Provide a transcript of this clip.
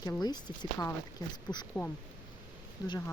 Таке листя цікаве, таке з пушком. Дуже гарно.